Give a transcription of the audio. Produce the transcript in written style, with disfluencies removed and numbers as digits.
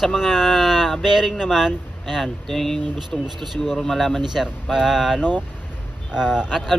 Sa mga bearing naman, ayan, ito yung gustong gusto siguro malaman ni sir. Paano at ano.